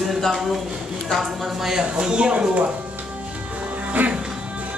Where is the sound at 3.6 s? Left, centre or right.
Right.